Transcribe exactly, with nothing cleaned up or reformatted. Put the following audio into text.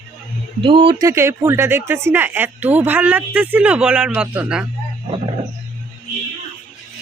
দূর থেকে এই ফুলটা দেখতেছি না, এত ভাল লাগতেছিল বলার মতো না।